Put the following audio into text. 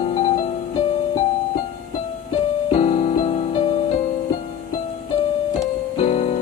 (no speech)